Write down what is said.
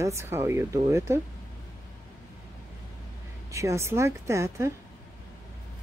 That's how you do it. Just like that.